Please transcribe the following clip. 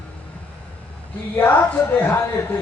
की याच देहाने ते.